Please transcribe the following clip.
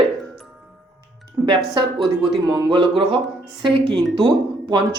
ব্যবসার অধিপতি মঙ্গল গ্রহ, সে কিন্তু পঞ্চম।